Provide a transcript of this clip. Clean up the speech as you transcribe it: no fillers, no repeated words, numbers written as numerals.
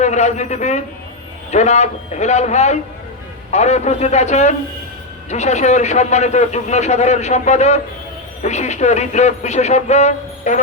রাজনীতিবিদ জনাব হেলাল ভাই। আরও উপস্থিত আছেন জিসাসের সম্মানিত যুগ্ম সাধারণ সম্পাদক, বিশিষ্ট হৃদরোগ বিশেষজ্ঞ এবং